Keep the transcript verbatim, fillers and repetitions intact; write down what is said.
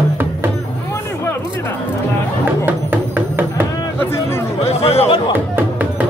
Wọ́n ní ìwé Ọ̀rúnmìlà. Wọ́n ti lùlù lọ́sẹ̀ yọ̀.